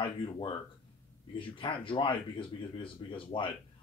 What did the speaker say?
You to work because you can't drive because what?